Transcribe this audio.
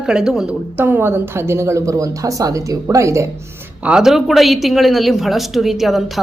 ಕಳೆದು ಒಂದು ಉತ್ತಮವಾದಂತಹ ದಿನಗಳು ಬರುವಂತಹ ಸಾಧ್ಯತೆಯು ಕೂಡ ಇದೆ. ಆದರೂ ಕೂಡ ಈ ತಿಂಗಳಿನಲ್ಲಿ ಬಹಳಷ್ಟು ರೀತಿಯಾದಂತಹ